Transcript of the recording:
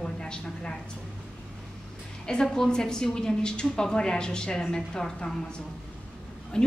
Megoldásnak látszott. Ez a koncepció ugyanis csupa varázsos elemet tartalmazott. A